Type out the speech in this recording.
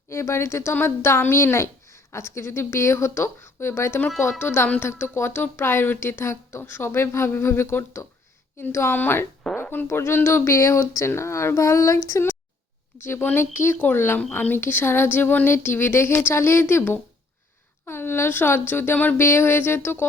এ বাড়িতে তো আমার দামই নাই। আজকে যদি বিয়ে হতো, ওই বাড়িতে আমার কত দাম থাকতো, কত প্রায়োরিটি থাকতো, সবাই ভাবে ভাবে করতো। কিন্তু আমার এখন পর্যন্ত বিয়ে হচ্ছে না, আর ভাল লাগছে না। জীবনে কি করলাম আমি? কি সারা জীবনে টিভি দেখে চালিয়ে দিব? আল্লাহ, সব যদি আমার বিয়ে হয়ে যেত।